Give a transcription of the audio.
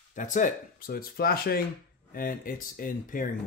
That's it. So it's flashing and it's in pairing mode.